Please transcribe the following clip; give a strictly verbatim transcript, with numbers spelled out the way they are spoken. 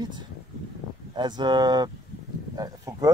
As a uh, for growth.